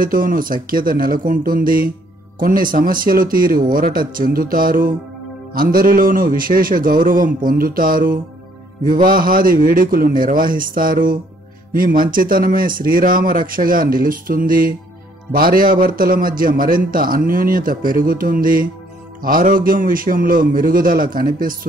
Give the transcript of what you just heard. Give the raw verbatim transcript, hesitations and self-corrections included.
తోనూ సఖ్యత నెలకొంటుంది. కొన్ని సమస్యలు తీరి ఊరట చెందుతారు. అందరిలోనూ విశేష గౌరవం పొందుతారు. వివాహాది వేడుకలు నిర్వహిస్తారు. మీ మంచితనమే శ్రీరామ రక్షగా నిలుస్తుంది. భార్యాభర్తల మధ్య మరింత అన్యోన్యత పెరుగుతుంది. ఆరోగ్యం విషయంలో మెరుగుదల కనిపిస్తుంది.